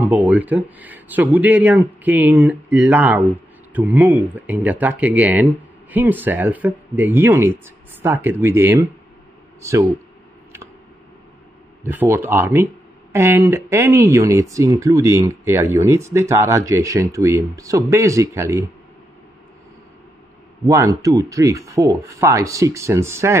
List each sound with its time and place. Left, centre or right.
0.0 s speech: centre
11.8 s speech: centre
20.6 s speech: centre